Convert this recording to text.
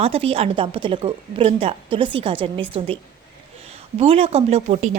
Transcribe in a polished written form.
మాధవి అను దంపతులకు బృంద తులసిగా జన్మిస్తుంది. భూలోకంలో పుట్టిన.